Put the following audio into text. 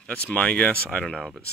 That's my guess. I don't know, but